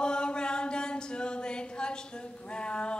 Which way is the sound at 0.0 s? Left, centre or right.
Centre.